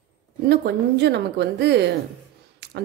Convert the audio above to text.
இன்னும் கொஞ்சம் நமக்கு வந்து அந்த